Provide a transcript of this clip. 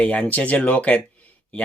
यांचे जे लोक आहेत.